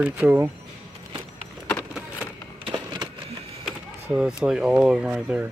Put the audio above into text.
Pretty cool. So that's like all of them right there.